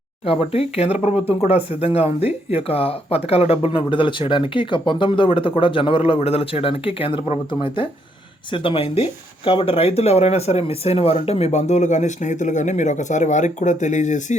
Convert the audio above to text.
కాబట్టి కేంద్ర ప్రభుత్వం కూడా సిద్ధంగా ఉంది ఈ యొక్క పథకాల డబ్బులను విడుదల చేయడానికి. ఇక 19వ విడత కూడా జనవరిలో విడుదల చేయడానికి కేంద్ర ప్రభుత్వం అయితే సిద్ధమైంది. కాబట్టి రైతులు ఎవరైనా సరే మిస్ అయిన వారంటే మీ బంధువులు కానీ స్నేహితులు కానీ మీరు ఒకసారి వారికి కూడా తెలియజేసి.